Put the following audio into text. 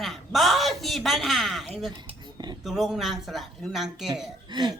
บ่ 4,500 ตกลงนางสละหรือนางแก่